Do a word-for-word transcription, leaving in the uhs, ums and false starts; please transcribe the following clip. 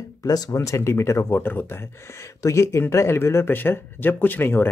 Plus one centimetre of water होता है। तो ये intra alveolar pressure जब कुछ नहीं हो रहा है।